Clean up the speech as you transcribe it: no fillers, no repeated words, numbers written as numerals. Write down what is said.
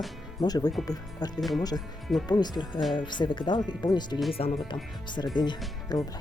Може, викупив квартиру, може, ну, повністю все викидали і повністю її заново там всередині роблять.